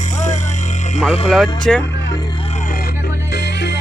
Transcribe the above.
মাল খোলা হচ্ছে।